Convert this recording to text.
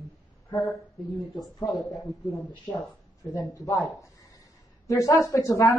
per the unit of product that we put on the shelf for them to buy. There's aspects of